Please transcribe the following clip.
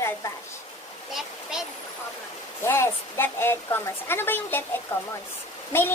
Bash? DepEd Commons. Yes, DepEd Commons. Ano ba yung DepEd Commons? May